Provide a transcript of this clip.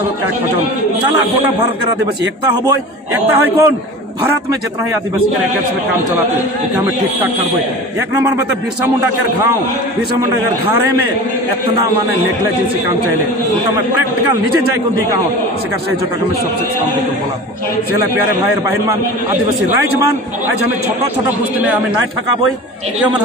खजन चला गोटा भारत के आदिवासी एकता होबोय, एकता হয় कोन भारत में जितना ही आदिवासी के अगेंस्ट में काम चलाते ओके हमें ठीक ठाक करबे। एक नंबर में तो बिरसा मुंडा के गांव, बिरसा मुंडा के घरे में इतना माने नेग्लिजेंसी काम चाहिए, ओटा मैं प्रैक्टिकल निजे जाय को दिखा हूं सेकर से जोटा में सबसे काम दिखा बोला। सेला प्यारे भाई बहन मान आदिवासी राइज मान आज हमें छोटा छोटा बस्ती में हमें नहीं ठकाबोय। केउ।